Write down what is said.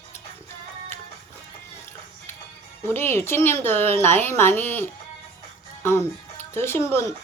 우리 유치님들 나이 많이 드신 분.